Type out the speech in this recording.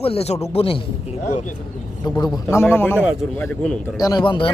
করলে ঢুকবো নি? ঢুকবো ঢুকবো। নামো নামো নামো। কেন বন্ধ?